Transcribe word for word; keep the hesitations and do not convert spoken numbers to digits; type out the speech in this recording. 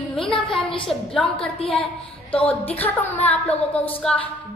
Meena family से belong करती है। तो दिखाता हूँ मैं आप लोगों को उसका।